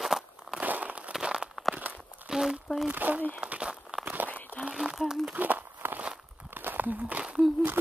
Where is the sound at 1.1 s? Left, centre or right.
Centre.